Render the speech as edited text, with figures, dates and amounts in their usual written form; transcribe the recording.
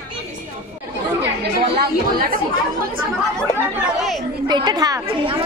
পেটটা ঢাক।